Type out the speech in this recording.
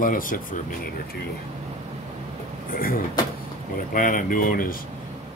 Let it sit for a minute or two. What I plan on doing is